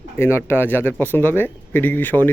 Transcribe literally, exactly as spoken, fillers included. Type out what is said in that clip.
এই নটটা যাদের পছন্দ হবে পেডিগ্রি সহ।